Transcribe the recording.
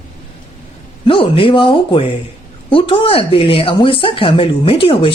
နို့နေပါဦးကွယ်။ဦးထွန်းအံသေလျင်အမွေဆက်ခံမဲ့လူမင်းတယောက်ပဲ။